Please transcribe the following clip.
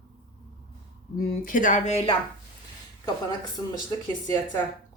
Keder ve eylem, kapana kısılmışlık hissiyatı.